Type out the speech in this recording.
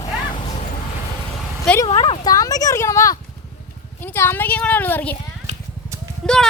വരും, വാടാ, ചാമ്പയ്ക്ക പറിക്കണം, വാ. ഇനി ചാമ്പയ്ക്കയും കൂടെ ഉള്ളു പറിക്കാൻ. എന്തുവാടാ?